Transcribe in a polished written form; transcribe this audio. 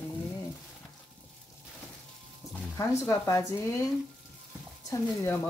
네. 간수가 빠진 천일염.